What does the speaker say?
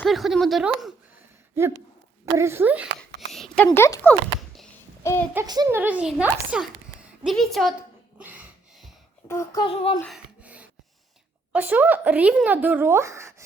Переходимо дорогу. Вже перейшли. І там дядько так сильно розігнався. Дивіться, от покажу вам. Ось о, рівна дорога.